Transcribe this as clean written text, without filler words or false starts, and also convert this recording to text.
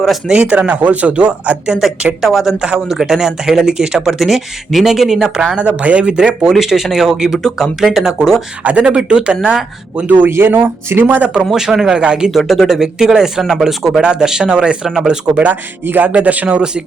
ಅವರ ಸ್ನೇಹಿತರನ್ನ ಹೋಲಿಸೋದು ಅತ್ಯಂತ ಕೆಟ್ಟವಾದಂತಹ ಒಂದು ಘಟನೆ ಅಂತ ಹೇಳಲಿಕ್ಕೆ ಇಷ್ಟಪಡ್ತೀನಿ. ನಿನಗೆ ನಿನ್ನ ಪ್ರಾಣದ ಭಯವಿದ್ರೆ ಪೊಲೀಸ್ ಸ್ಟೇಷನ್ಗೆ ಹೋಗಿಬಿಟ್ಟು ಕಂಪ್ಲೇಂಟ್ ಅನ್ನ ಕೊಡು. ಅದನ್ನು ಬಿಟ್ಟು ತನ್ನ ಒಂದು ಏನು ಸಿನಿಮಾದ ಪ್ರಮೋಷನ್ಗಳಿಗಾಗಿ ದೊಡ್ಡ ದೊಡ್ಡ ವ್ಯಕ್ತಿಗಳ ಹೆಸರನ್ನ ಬಳಸ್ಕೋಬೇಡ, ದರ್ಶನ್ ಅವರ ಹೆಸರನ್ನ ಬಳಸ್ಕೋಬೇಡ. ಈಗಾಗಲೇ ದರ್ಶನ್ ಅವರು.